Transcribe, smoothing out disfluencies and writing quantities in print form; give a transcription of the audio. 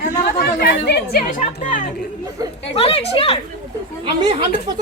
দিচ্ছে, সাবধান। বলেন, শিওর? আমি 100।